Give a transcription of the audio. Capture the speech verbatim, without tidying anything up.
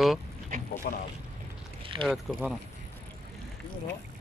Kopan abi. Evet, kopana.